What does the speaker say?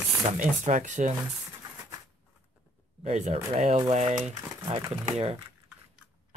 Some instructions. There is a railway icon here.